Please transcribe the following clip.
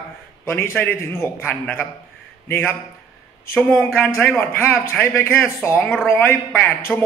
ตัวนี้ใช้ได้ถึง 6,000 นะครับ นี่ครับ ชั่วโมงการใช้หลอดภาพใช้ไปแค่ 208 ชั่วโมง